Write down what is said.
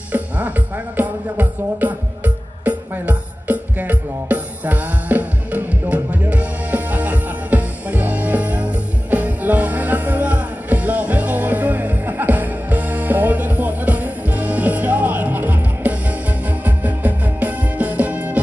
อ่ะไปกันต่อจังหวัดโซนมา ไม่ละแกล้งหลอกนะ จ้า โดนมาเยอะ ไม่ยอมเห็นนะ หลอกให้รักไม่ว่าหลอกให้โอนด้วย โอนจนหมดแล้วตอนนี้ ยอด